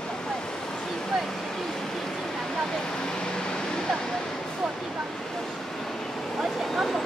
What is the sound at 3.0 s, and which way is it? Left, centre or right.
Vehicle, centre.